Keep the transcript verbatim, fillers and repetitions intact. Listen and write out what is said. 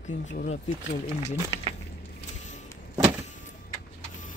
Looking for a petrol engine.